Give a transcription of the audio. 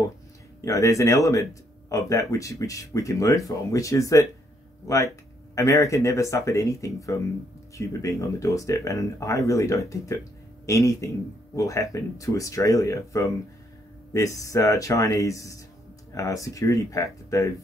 You know, there's an element of that which we can learn from, which is that, like, America never suffered anything from Cuba being on the doorstep, and I really don't think that anything will happen to Australia from this Chinese security pact that they've